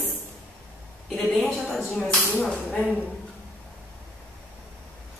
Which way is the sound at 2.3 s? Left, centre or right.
Centre.